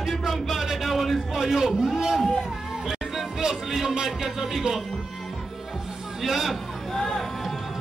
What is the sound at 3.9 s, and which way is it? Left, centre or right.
Speech, centre.